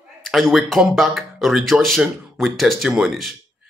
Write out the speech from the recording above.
And you will come back rejoicing with testimonies.